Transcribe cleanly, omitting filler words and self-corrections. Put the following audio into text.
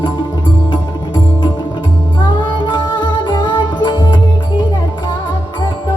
आलाव्याची खीर चाखतो.